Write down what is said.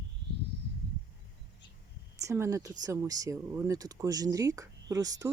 Це в мене тут самосів. Вони тут кожен рік ростуть.